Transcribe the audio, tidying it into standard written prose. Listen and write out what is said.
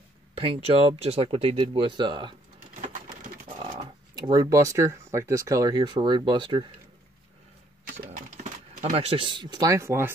Paint job, just like what they did with Roadbuster, like this color here for Roadbuster. So I'm actually thankful.